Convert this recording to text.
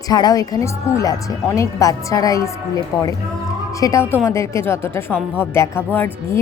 ছাড়াও এখানে স্কুল আছে, অনেক বাচ্চারা এই স্কুলে পড়ে, সেটাও তোমাদেরকে যতটা সম্ভব দেখাবো। আর গিয়ে।